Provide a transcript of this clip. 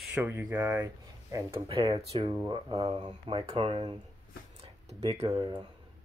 Show you guys and compare to my current, the bigger.